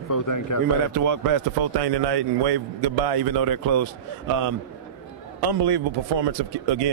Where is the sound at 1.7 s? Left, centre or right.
Right.